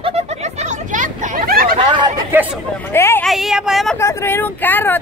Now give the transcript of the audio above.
Esas son llantas. Ey, ahí ya podemos construir un carro.